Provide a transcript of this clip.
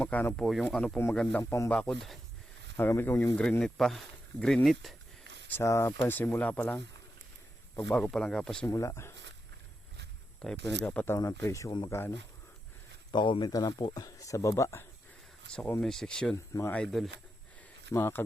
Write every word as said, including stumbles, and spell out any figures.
Magkano po yung ano po magandang pambakod. Gamit ko yung green net pa. Green net sa pansimula pa lang. Pagbago pa lang kapasimula. Tayo po nagpapataw ng presyo kung magkano. Pa-comment na lang po sa baba sa comment section, mga idol, mga.